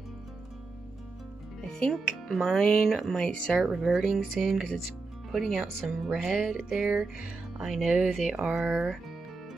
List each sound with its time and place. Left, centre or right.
1.7 s speech: centre
3.2 s speech: centre
3.7 s music: centre
5.3 s speech: centre
6.1 s music: centre